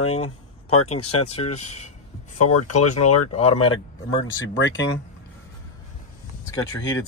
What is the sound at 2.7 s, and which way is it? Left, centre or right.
Speech, left.